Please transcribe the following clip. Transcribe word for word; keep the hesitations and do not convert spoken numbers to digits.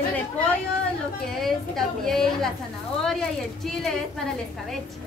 El repollo, lo que es también la zanahoria y el chile es para el escabeche.